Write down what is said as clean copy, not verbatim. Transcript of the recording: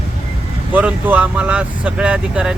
परंतु आम्हाला सगळ्या अधिकाऱ्यांनी.